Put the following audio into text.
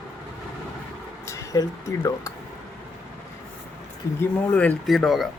Healthy dog. കിങ്കിമോള് healthy ഡോഗാ.